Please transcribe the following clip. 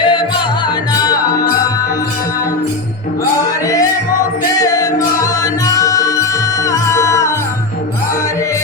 म्हणा, हरे मुखे म्हणा, हरे.